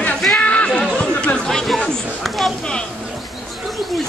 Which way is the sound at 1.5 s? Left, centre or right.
Centre.